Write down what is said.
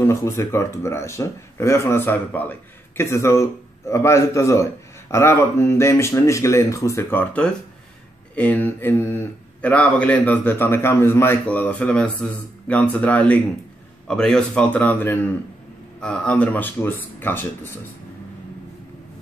חסר קורטוב ברישא, רבי יוחנן אסיפא פליג. קיצור, סאו אביי זאגט אזוי, אז רב האט אין די משנה נישט געלערנט חסר קורטוב, און רב האט געלערנט אז דער תנא קמא איז מיקל אז אפילו ווען ס'איז גאנצע דריי לוגין, אבער היות ס'פאלט אריין דערין אנדערע משקאות כשר'ט עס עס.